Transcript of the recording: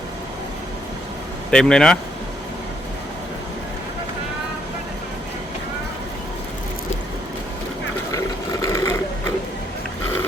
เต็มเลยนะ